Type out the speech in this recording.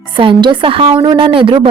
ಸಂಜೆ ಸಹ ಅವನು ನನ್ನ ಎದುರು.